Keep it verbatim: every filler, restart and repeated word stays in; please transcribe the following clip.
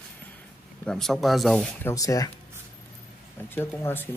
Giảm sóc dầu theo xe. Bánh trước cũng xi.